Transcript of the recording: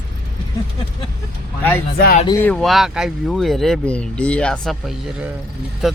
काय झाडी वा, काय व्ह्यू आहे रे भेंडी, असा पाहिजे रे इथं.